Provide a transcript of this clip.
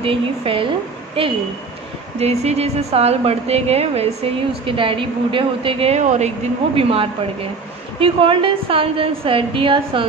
Day he fell ill. जैसे जैसे साल बढ़ते गए, वैसे ही उसके डैडी बूढ़े होते गए और एक दिन वो बीमार पड़ गए। He called his sons and said, "Dear sons."